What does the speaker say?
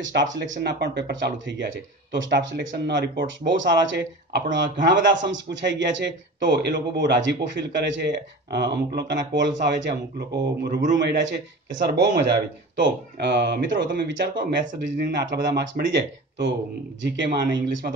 Staff સિલેક્શનના પણ paper ચાલુ થઈ ગયા છે, તો સ્ટાફ સિલેક્શનના રિપોર્ટ્સ બહુ સારા છે. આપણા ઘણા બધા સમ્સ પૂછાઈ ગયા છે, તો એ લોકો બહુ રાજીપો ફીલ કરે છે. અમુક લોકોના કોલ્સ આવે છે, અમુક લોકો રૂબરૂ મળ્યા છે કે સર, બહુ મજા આવી. તો મિત્રો, તમે વિચાર કરો, મેથ્સ રિઝનિંગના આટલા બધા માર્ક્સ મળી જાય તો જીકેમાં અને ઇંગ્લિશમાં.